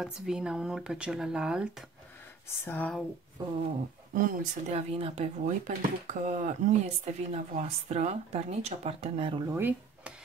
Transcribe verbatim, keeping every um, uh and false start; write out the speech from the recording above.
Vina unul pe celălalt sau uh, unul să dea vina pe voi, pentru că nu este vina voastră, dar nici a partenerului.